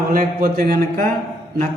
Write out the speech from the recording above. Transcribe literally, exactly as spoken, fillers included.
అవ్వలేకపోతే కనుక నాకు.